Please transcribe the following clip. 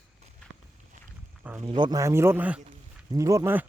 มีรถมา มีรถมา มีรถมา